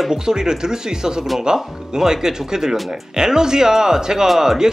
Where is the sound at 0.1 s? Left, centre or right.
Right.